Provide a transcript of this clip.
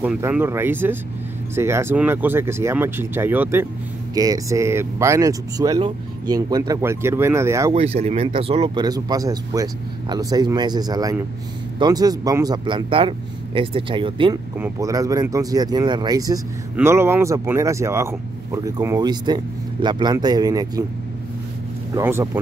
Encontrando raíces, se hace una cosa que se llama chilchayote, que se va en el subsuelo y encuentra cualquier vena de agua y se alimenta solo, pero eso pasa después, a los 6 meses, al año. Entonces vamos a plantar este chayotín. Como podrás ver, entonces ya tiene las raíces. No lo vamos a poner hacia abajo, porque como viste, la planta ya viene aquí. Lo vamos a poner.